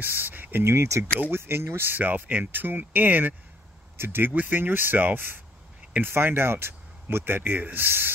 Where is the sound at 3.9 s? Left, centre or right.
Right.